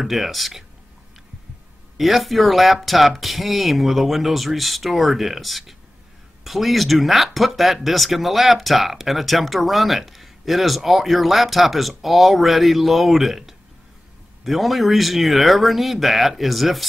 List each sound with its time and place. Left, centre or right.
0.0 s speech: centre
2.0 s speech: centre